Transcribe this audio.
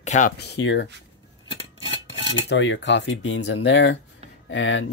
Cap here. You throw your coffee beans in there, and